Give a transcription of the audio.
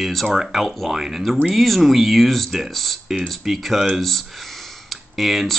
Is our outline. And the reason we use this is because, and